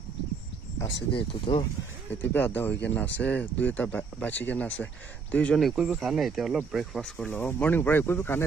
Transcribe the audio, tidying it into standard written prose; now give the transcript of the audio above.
Ase de etu tu. Etu bi adha hoi kena ase, duita bachi kena ase. Duijon eku bi kha nai, etia olop breakfast kuri lobo. Morning para eku bi kha nai.